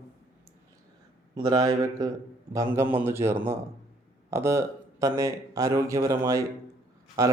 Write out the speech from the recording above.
മുതലായവയ്ക്ക് ഭംഗം വന്നു ചേർന്ന് അത് തന്നെ ആരോഗ്യപരമായി.